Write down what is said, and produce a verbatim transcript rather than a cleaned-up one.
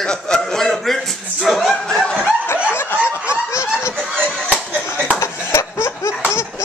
Why you Brit?